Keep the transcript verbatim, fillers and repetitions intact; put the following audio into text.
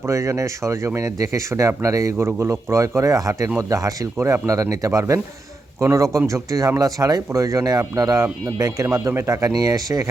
প্রয়োজনে সরজমিনে দেখে শুনে আপনারা এই গরুগুলো ক্রয় করে হাটের মধ্যে হাসিল করে আপনারা নিতে পারবেন, কোনো রকম ঝুঁকি ঝামেলা ছাড়াই। প্রয়োজনে আপনারা ব্যাংকের মাধ্যমে টাকা নিয়ে এসে।